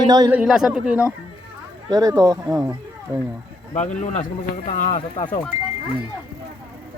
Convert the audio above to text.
Yung lasang pipino. Pero ito, oo. Ayun, oh. Bagong lunas, kung magkakatanga sa taso.